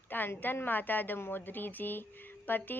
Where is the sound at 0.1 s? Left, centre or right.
Left.